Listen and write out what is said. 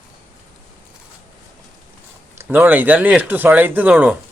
ನೋಡೋಣ, ಇದರಲ್ಲಿ ಎಷ್ಟು ಸೊಳ್ಳೆ ಇದ್ದು ನೋಡುವ.